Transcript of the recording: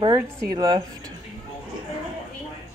Birdsey left.